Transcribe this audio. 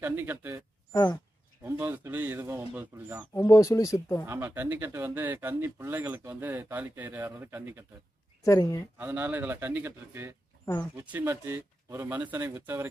கன்னிக்கட்டு. 9 சுழி, இதுவும் 9 சுழி தான். 9 சுழி சுத்தம். ஆமாம், கன்னிக்கட்டு வந்து கன்னி பிள்ளைகளுக்கு வந்து தாலி கயிறு ஏறுறது கன்னிக்கட்டு. சரிங்க. அதனால இதில் கன்னிக்கட்டு இருக்கு. உச்சி மட்டி ஒரு மனுஷனை உச்ச வரைக்கும்.